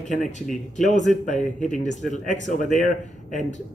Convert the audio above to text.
I can actually close it by hitting this little X over there and